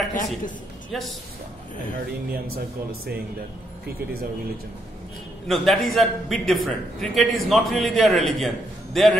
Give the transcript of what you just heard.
Practice it. Yes. I heard Indians are saying that cricket is our religion. No, that is a bit different. Cricket is not really their religion. Their